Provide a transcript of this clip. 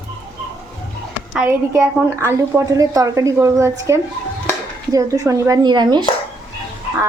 আর এদিকে এখন আলু পটলের তরকারি করবো আজকে, যেহেতু শনিবার নিরামিষ।